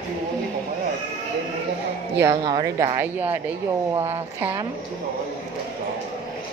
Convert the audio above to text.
Giờ ngồi đây đợi để vô khám.